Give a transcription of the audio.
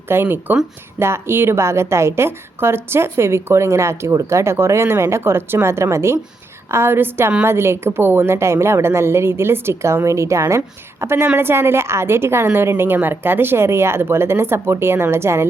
സ്റ്റിക്കായി നിൽക്കും. ദാ ഈ ഒരു ഭാഗത്തായിട്ട് കുറച്ച് ഫെവിക്കോൾ ഇങ്ങനെ ആക്കി കൊടുക്കുക കേട്ടോ. കുറേയൊന്നും വേണ്ട, കുറച്ച് മാത്രം മതി. ആ ഒരു സ്റ്റം അതിലേക്ക് പോകുന്ന ടൈമിൽ അവിടെ നല്ല രീതിയിൽ സ്റ്റിക്കാവാൻ വേണ്ടിയിട്ടാണ്. അപ്പം നമ്മളെ ചാനൽ ആദ്യമായിട്ട് കാണുന്നവരുണ്ടെങ്കിൽ മറക്കാതെ ഷെയർ ചെയ്യുക, അതുപോലെ തന്നെ സപ്പോർട്ട് ചെയ്യുക നമ്മളെ ചാനൽ.